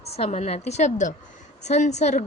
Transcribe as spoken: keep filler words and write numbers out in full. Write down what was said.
समानार्थी शब्द. संसर्ग.